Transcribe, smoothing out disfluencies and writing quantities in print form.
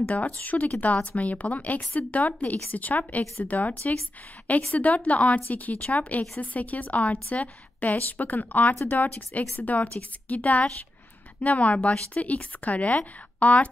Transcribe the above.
4. Şuradaki dağıtmayı yapalım. Eksi 4 ile x'i çarp eksi 4x. Eksi 4 ile artı 2'yi çarp eksi 8 artı 5. Bakın artı 4x eksi 4x gider. Ne var başta? X kare artı.